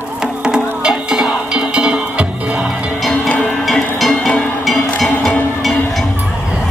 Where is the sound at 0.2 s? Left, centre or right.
Centre.